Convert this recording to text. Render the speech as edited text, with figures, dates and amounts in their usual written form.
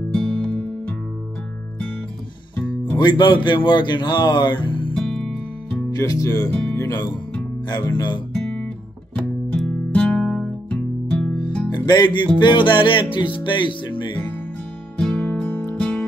We both been working hard just to, you know, have enough. And babe, you fill that empty space in me.